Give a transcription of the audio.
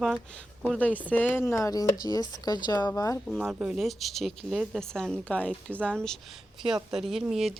Var. Burada ise narenciye sıkacağı var. Bunlar böyle çiçekli, desenli, gayet güzelmiş. Fiyatları 27.